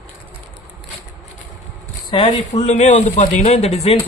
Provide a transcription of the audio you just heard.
Sorry ஃபுல்லுமே வந்து பார்த்தீங்கன்னா இந்த டிசைன்ஸ்.